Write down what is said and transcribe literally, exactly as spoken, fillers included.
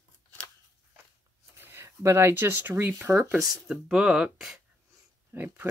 But I just repurposed the book. I put